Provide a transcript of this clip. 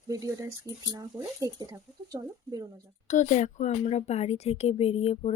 ভিডিওটা স্কিপ না করে দেখতে থাকো। তো চলো বেরোনো যাক। তো দেখো, আমরা বাড়ি থেকে বেরিয়ে পড়ে।